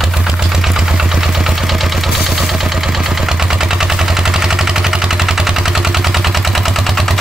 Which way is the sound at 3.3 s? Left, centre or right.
Centre.